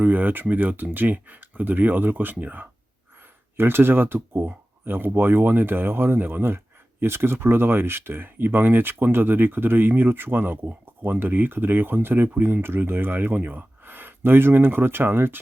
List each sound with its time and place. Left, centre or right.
0.0 s speech: right
3.6 s speech: right